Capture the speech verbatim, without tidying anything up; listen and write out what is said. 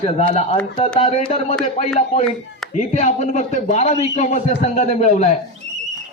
झाला. अंततः रेडर मध्ये पहिला पॉइंट इथे आपण बघतोय बारावी कॉमर्स या संघाने मिळवलाय.